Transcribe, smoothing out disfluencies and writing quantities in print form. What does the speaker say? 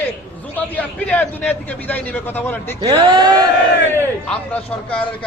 জুতা দিয়া পিড়ে দুনিয়া থেকে বিদায় নিবে। কথা বলেন ঠিক? আমরা সরকারের।